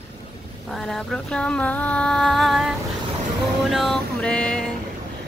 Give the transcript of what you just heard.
Para proclamar tu nombre.